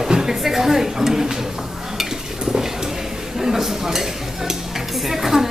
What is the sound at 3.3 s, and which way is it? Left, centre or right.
Speech, centre.